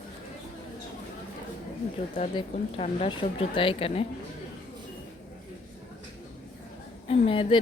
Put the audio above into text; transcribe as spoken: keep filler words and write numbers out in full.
জুতা দেখুন, ঠান্ডার সব জুতা এখানে মেয়েদের।